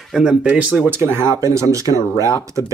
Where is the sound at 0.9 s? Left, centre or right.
Right.